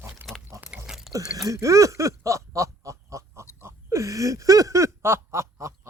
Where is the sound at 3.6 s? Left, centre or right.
Right.